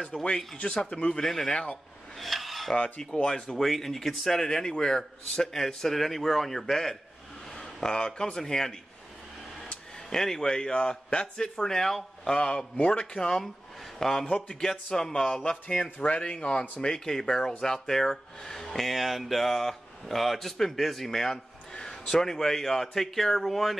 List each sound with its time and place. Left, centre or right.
0.1 s speech: centre
0.8 s speech: left
1.2 s speech: centre
2.1 s a sound: centre
3.2 s speech: left
3.6 s speech: centre
7.9 s speech: left
10.0 s speech: centre
11.6 s speech: centre
12.4 s speech: left
13.9 s speech: centre
15.4 s speech: left
16.8 s speech: centre